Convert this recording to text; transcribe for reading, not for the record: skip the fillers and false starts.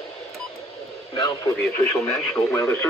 Now for the official National Weather Service.